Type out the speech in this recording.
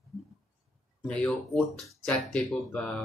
यो ओठ च्यातिएको।